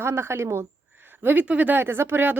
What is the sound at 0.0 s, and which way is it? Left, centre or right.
Speech, right.